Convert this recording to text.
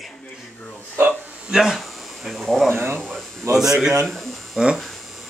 Yeah. Hold on. Load that gun. Huh?